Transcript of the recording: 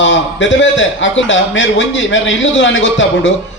ಬೇತೆ ಬೇತೆ ಅಕುಂಡ ಮೇರ್ ಒಂಜಿ ಮೇರ್ನ ಇಲ್ಲದು ನನಗೆ ಗೊತ್ತಾಪುಂಡು.